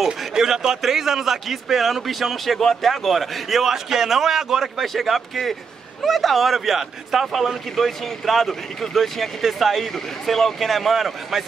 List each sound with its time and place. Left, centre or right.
0.4 s a man's voice: centre
4.7 s a man's voice: centre